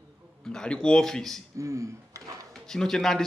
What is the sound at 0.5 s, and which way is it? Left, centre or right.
Speech, centre.